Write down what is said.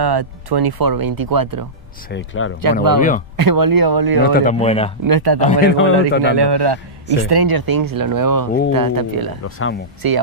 24, 24. Sí, claro. Bueno, Jack Bauer. Volvió. Volvió, volvió. volvió. No está tan buena. No está tan buena como A mí no me gusta la original, es tanto. verdad. Y Stranger Things, lo nuevo, está piola. Los amo. Sí.